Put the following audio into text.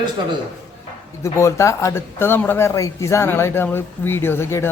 ഇതുപോലത്തെ അടുത്ത നമ്മുടെ വെറൈറ്റി സാധനങ്ങളായിട്ട് നമ്മൾ വീഡിയോസൊക്കെ ആയിട്ട്.